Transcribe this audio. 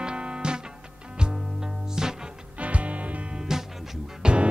(no speech)